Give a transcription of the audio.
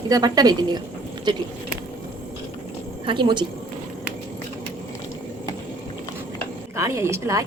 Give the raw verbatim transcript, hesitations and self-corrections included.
ಇದು ಪಟ್ಟ ಬೇಯ್ತೀನಿ ಈಗ ಚಟ್ನಿ ಹಾಕಿ ಮುಚ್ಚಿ. ಕಾಣಿ ಎಷ್ಟು ಲಾಯ್ಕ್.